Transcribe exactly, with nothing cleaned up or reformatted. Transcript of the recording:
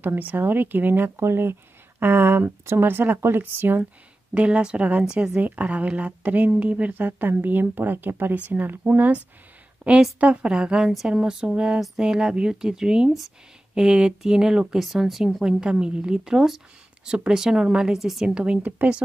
Atomizador y que viene a, cole, a sumarse a la colección de las fragancias de Arabella Trendy, ¿verdad? También por aquí aparecen algunas. Esta fragancia, hermosuras, de la Beauty Dreams, eh, tiene lo que son cincuenta mililitros. Su precio normal es de ciento veinte pesos.